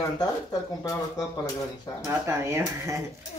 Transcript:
Levantar, estar comprando las cosas para la granizada. No, también.